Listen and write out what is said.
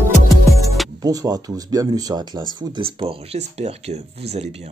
Bonsoir à tous, bienvenue sur Atlas Foot et Sport, j'espère que vous allez bien.